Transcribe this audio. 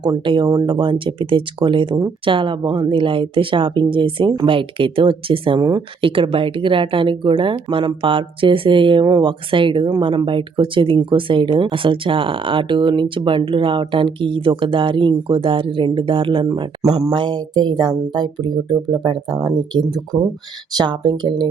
ఉంటాయో ఉండవో అని చెప్పి తెచ్చుకోలేదు. చాలా బాగుంది. ఇలా అయితే షాపింగ్ చేసి బయటకైతే వచ్చేసాము. ఇక్కడ బయటికి రావటానికి కూడా మనం పార్క్ చేసే ఏమో ఒక సైడ్, మనం బయటకు వచ్చేది ఇంకో సైడ్. అసలు అటు నుంచి బండ్లు రావటానికి ఇది ఒక దారి, ఇంకో దారి, రెండు దారులు అన్నమాట. మా అమ్మాయి అయితే ఇదంతా ఇప్పుడు యూట్యూబ్ లో పెడతావా, నీకెందుకు షాపింగ్కి వెళ్ళి.